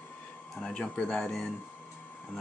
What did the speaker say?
And I jumper that in, and then